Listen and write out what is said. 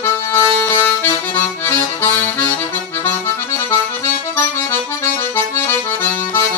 (no speech)